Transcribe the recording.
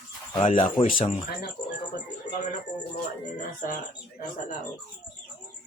Akala ko isang Anak ko, ang kapatid ko, anak ko ang gumawa niya nasa Laos.